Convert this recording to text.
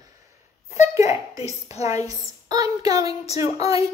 Forget this place. I'm going to